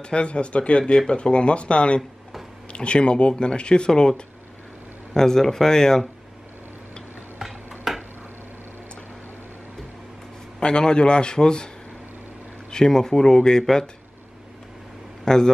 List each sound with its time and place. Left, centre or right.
0.0 s speech: left
7.9 s a sound: centre
10.6 s speech: left
12.7 s speech: centre
15.2 s speech: centre